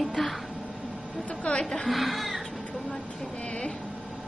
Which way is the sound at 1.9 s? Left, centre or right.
Centre.